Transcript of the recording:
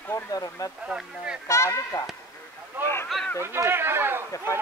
Κόρνερ με τον Καρανίκα. Εκτελεί κεφαλιά.